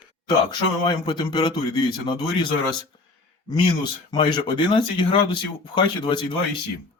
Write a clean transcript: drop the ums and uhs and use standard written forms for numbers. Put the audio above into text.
Так, що ми маємо по температурі? Дивіться, на дворі зараз мінус майже 11 градусів, в хаті 22,7.